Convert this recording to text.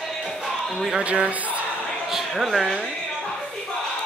And we are just chilling.